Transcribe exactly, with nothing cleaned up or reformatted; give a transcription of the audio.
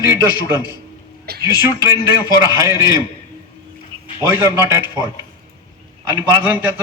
Lead the students. You should train them for a higher aim. Boys are not at fault. आणि माझं आणि त्याचं.